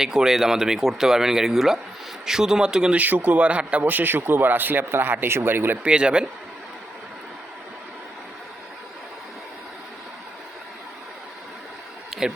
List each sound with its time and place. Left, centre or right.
0.0 s speech: centre
2.9 s a man's voice: right
5.8 s speech: centre
12.1 s a sound: centre